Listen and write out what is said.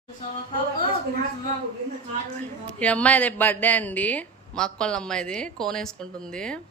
ఈ అమ్మాయి రేపు బర్త్డే అండి, మా అక్కోళ్ళ అమ్మాయిది. కోన్ వేసుకుంటుంది.